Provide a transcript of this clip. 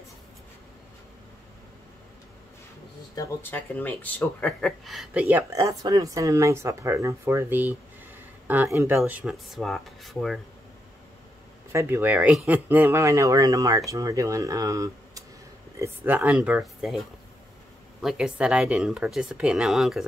Just double check and make sure. But yep, that's what I'm sending my swap partner for the embellishment swap for February. And then I know we're into March and we're doing, it's the unbirthday. Like I said, I didn't participate in that one because